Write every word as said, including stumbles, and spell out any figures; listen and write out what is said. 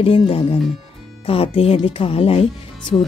වැඩියෙන් දාගන්න. කහ තේ හැඳි කාලයි.